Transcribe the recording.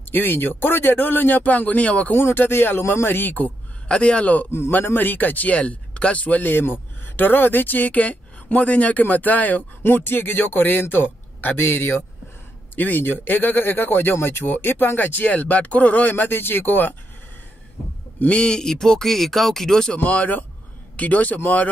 Iwinjo? Koro jadolo nyapango ni yawa kawuono tadhi yalo ma Mariko. Adhi yalo mana Mariko achiel kasto walemo. To roho dhi chike modhi nyaka Mathayo motie gi Jo-Korintho 7. Iwinjo? E kaka wa joma chuo ipango achiel, but koro roho ema dhi chikowa mi ipoki ikawo kidoso moro.